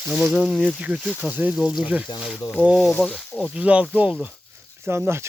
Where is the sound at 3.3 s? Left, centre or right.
Left.